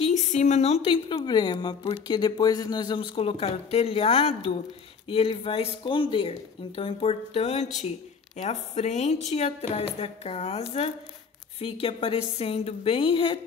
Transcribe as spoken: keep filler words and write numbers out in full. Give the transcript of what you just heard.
Aqui em cima não tem problema, porque depois nós vamos colocar o telhado e ele vai esconder. Então, o importante é a frente e atrás da casa fique aparecendo bem reto.